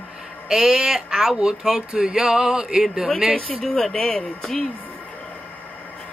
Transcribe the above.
And I will talk to y'all in the next. Wait till she do her daddy. Jesus.